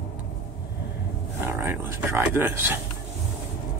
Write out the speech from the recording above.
All right, let's try this.